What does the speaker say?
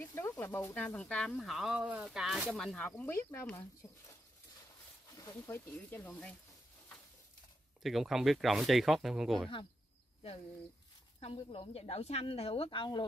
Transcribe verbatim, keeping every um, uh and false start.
Biết trước là bù trăm phần trăm, họ cà cho mình họ cũng biết đâu mà cũng phải chịu cho luôn đây. Chứ cũng không biết trồng chi khót nữa không cô. Không, rồi không biết lộn đậu xanh thì không có con luôn.